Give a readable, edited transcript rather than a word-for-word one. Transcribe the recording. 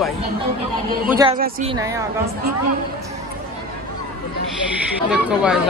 भाई कुछ ऐसा सीन है यहाँ का, देखो भाई।